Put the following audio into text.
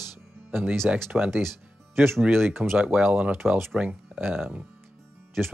In these X20s, just really comes out well on a 12-string. Just